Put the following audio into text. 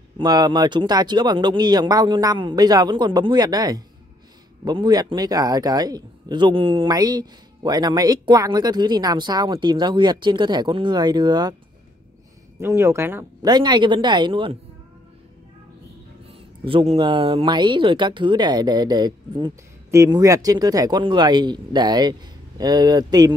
Mà chúng ta chữa bằng đông y hàng bao nhiêu năm, bây giờ vẫn còn bấm huyệt đấy. Bấm huyệt mấy cả cái dùng máy gọi là máy X quang với các thứ thì làm sao mà tìm ra huyệt trên cơ thể con người được. Nhưng nhiều cái lắm. Đấy, ngay cái vấn đề ấy luôn. Dùng máy rồi các thứ để tìm huyệt trên cơ thể con người, để tìm.